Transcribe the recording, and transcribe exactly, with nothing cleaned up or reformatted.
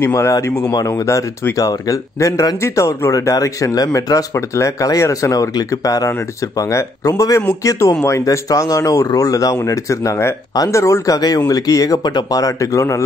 சினிமால அறிமுகமானவங்க தான் ரித்விகா அவர்கள். தென் ரஞ்சித் அவர்களோட டைரக்ஷன்ல மெட்ராஸ் படத்துல கலையரசன் அவர்களுக்கு பேரா நடிச்சிருப்பாங்க. ரொம்பவே முக்கியத்துவம் வாய்ந்த ஸ்ட்ராங்கான ஒரு ரோல்ல தான் அவங்க நடிச்சிருந்தாங்க. அந்த ரோலுக்காக இவங்களுக்கு ஏகப்பட்ட பாராட்டுகளும் நல்ல